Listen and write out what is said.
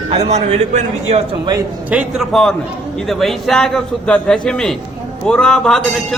అది మనం వెళ్ళిపోయిన విజయోత్సవం చైత్ర పౌర్ణమి. ఇది వైశాఖ శుద్ధ దశమి పూర్వాభాద్ర.